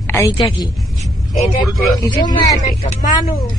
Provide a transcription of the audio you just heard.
আর এইটা কি? এটা একটা মানুষ।